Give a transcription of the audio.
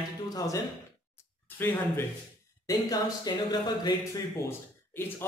92,300. Then comes stenographer grade 3 post. It's